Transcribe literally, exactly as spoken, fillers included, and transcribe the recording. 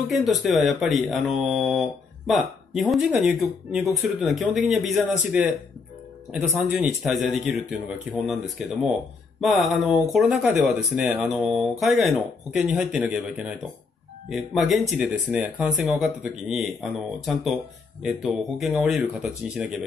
件としてはやっぱり、あのー、まあ、日本人が入国、入国するというのは基本的にはビザなしで、えっと、さんじゅうにち滞在できるっていうのが基本なんですけども、まあ、あの、コロナ禍ではですね、あの、海外の保険に入っていなければいけないと。え、まあ、現地でですね、感染が分かったときに、あの、ちゃんと、えっと、保険が下りる形にしなければ